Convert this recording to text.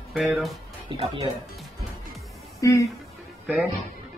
Pedro Picapiedra. I. P.